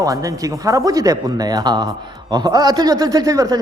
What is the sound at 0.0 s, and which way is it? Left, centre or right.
Speech, centre.